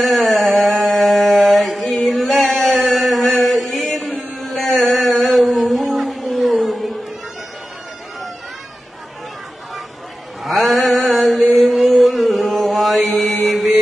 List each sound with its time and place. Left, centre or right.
0.0 s a sound: centre
10.4 s mantra: centre
13.2 s mantra: left